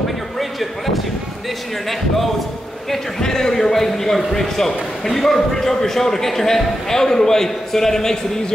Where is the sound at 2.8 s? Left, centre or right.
Centre.